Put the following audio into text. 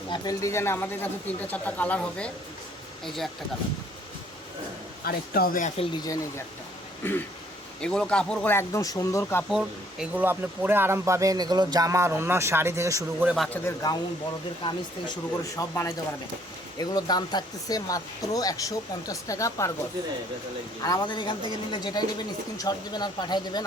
Apple ডিজাইনে আমাদের কাছে তিনটা চারটা কালার হবে। এই যে একটা কালার, আর একটা হবে অ্যাপেল ডিজাইন, এই যে একটা। এগুলো কাপড়গুলো একদম সুন্দর কাপড়, এগুলো আপনি পরে আরাম পাবেন। এগুলো জামা, ওড়না, শাড়ি থেকে শুরু করে বাচ্চাদের গাউন, বড়দের কামিজ থেকে শুরু করে সব বানাইতে পারবেন। এগুলোর দাম থাকতেছে মাত্র 150 টাকা পার গজ। আর আমাদের এখান থেকে নিলে যেটাই নেবেন স্ক্রিনশট দেবেন আর পাঠিয়ে দেবেন।